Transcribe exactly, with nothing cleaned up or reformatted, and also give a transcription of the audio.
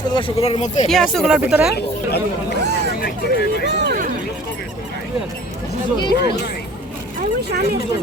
শুক্রবারের মধ্যে। কি আছে ওগুলোর ভিতরে? I wish আমি।